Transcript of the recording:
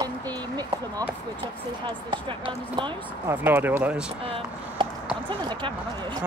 The Mytholoth, which obviously has the strap round his nose. I have no idea what that is. I'm telling the camera, not you.